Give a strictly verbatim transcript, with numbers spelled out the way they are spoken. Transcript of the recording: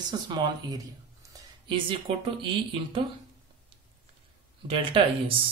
Small area is equal to E into delta I S.